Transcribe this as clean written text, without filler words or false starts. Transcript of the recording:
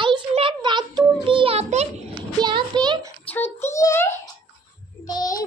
इसमें बैठूं भी यहाँ पे छोटी है। देख।